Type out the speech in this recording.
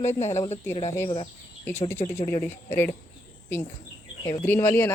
आहेत ना, ह्याला बोलतात तिरडा. हे बघा, ही छोटी छोटी छोटी छोटी रेड पिंक, हे ग्रीनवाली आहे ना.